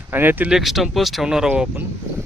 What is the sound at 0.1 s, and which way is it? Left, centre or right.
Speech, right.